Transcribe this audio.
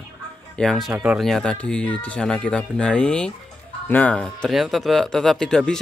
Yang saklarnya tadi di sana kita benahi. Nah, ternyata tetap tidak bisa.